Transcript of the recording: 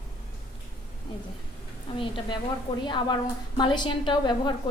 এই যে আমি এটা ব্যবহার করি, আবার মালয়েশিয়ানটাও ব্যবহার করি।